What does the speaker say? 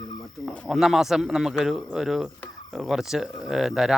ഒന്നാം മാസം നമുക്കൊരു കുറച്ച് എന്താ.